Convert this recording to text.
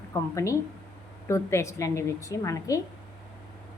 Company tooth పేస్ట్లు అండి ఇవి వచ్చి మనకి.